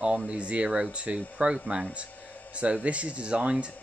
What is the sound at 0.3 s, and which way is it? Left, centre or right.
Speech, right.